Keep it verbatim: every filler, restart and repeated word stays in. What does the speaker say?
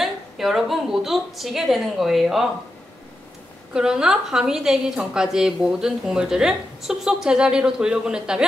여러분 모두 지게 되는 거예요. 그러나 밤이 되기 전까지 모든 동물들을 숲속 제자리로 돌려보냈다면.